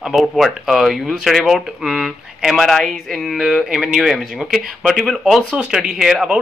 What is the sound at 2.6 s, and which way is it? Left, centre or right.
A man's voice, centre.